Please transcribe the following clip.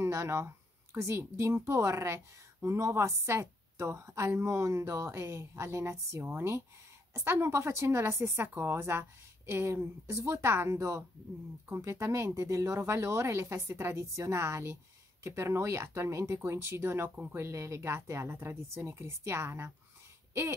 Pretendono così di imporre un nuovo assetto al mondo e alle nazioni, stanno un po' facendo la stessa cosa, svuotando completamente del loro valore le feste tradizionali, che per noi attualmente coincidono con quelle legate alla tradizione cristiana, e